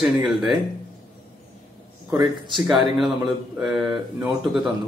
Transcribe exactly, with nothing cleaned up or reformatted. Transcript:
ശ്രേണികളുടെ കുറച്ച് കാര്യങ്ങൾ നമ്മൾ നോട്ടൊക്കെ തന്നു.